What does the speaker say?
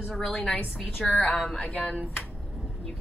Is a really nice feature. Again, you